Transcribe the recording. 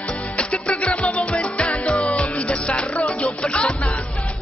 Este programa va aumentando mi desarrollo personal.